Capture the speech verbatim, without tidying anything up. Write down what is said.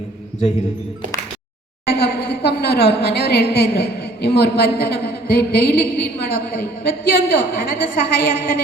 ಜೈ ಹಿಂದ್. ಆಗ ಮುದುಕಮ್ಮನವ್ರು ಅವ್ರ ಮನೆಯವ್ರು ಹೇಳ್ತಾ ಇದ್ರು, ನಿಮ್ಮವ್ರು ಬಂದು ನಮ್ ಡೈಲಿ ಕ್ಲೀನ್ ಮಾಡೋಗ್ತಾರೆ. ಪ್ರತಿಯೊಂದು ಹಣದ ಸಹಾಯ ಅಂತಾನೆ.